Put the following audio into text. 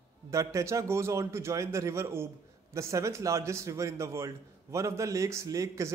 The Techa goes on to join the river Ob, the seventh largest river in the world. One of the lakes, Lake